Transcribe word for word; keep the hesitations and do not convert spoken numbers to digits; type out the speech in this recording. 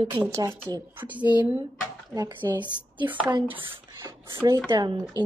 You can just put them like this, different freedom.